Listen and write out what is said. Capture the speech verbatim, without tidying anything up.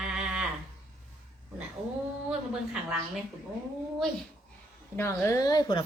คุณน่ะโอ้ยมาเบิ่งข้างหลังเนี่ยคุณโอ้ย พี่น้องเอ้ยคุณน่ะ